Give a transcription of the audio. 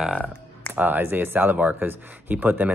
Isaiah Saldivar, because he put them in.